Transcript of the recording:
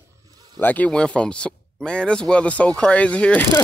Like it went from, man, this weather's so crazy here.